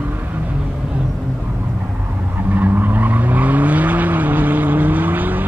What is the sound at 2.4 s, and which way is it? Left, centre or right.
Vehicle, right.